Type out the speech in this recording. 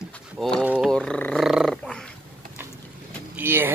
और ये।